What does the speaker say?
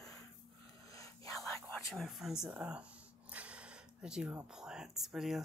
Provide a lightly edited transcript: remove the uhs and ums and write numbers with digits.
Yeah, I like watching my friends, they do a plants videos.